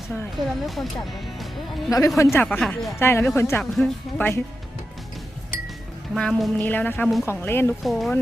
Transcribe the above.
ใช่ คือเราไม่ควรจับนะทุกคนเอ้ยอันนี้ เราไม่ควรจับอะค่ะ ใช่เราไม่ควรจับ ไป มามุมนี้แล้วนะคะ มุมของเล่นทุกคน